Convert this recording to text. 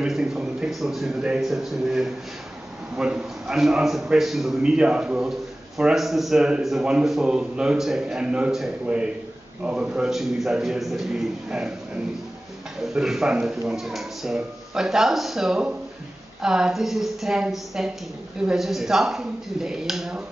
Everything from the pixel to the data to the unanswered questions of the media art world. For us, this is a wonderful low-tech and no-tech way of approaching these ideas that we have and a bit of fun that we want to have. So, but also, this is trend-setting. We were just talking today, you know.